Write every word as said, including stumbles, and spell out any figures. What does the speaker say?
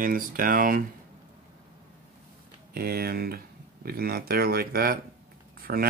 This down and leaving that there like that for now.